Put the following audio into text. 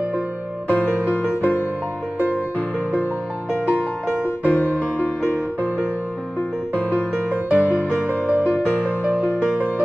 (no speech)